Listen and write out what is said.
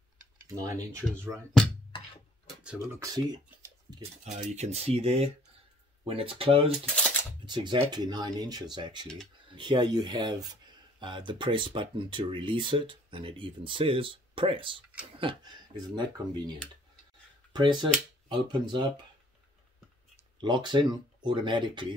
9 inches, right? Let's have a look, see. You can see there, when it's closed, it's exactly 9 inches actually. Here you have the press button to release it, and it even says press. Isn't that convenient? Press it, opens up, locks in automatically.